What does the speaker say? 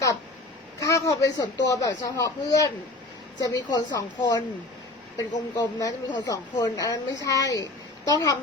กับค่าความเป็นส่วนตัวแบบเฉพาะเพื่อน จะมีคนสองคน เป็นกลมๆนะจะมีคนสองคนอันนั้นไม่ใช่ ต้องทำ